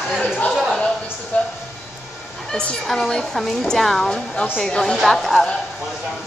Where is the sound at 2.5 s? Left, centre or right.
Centre.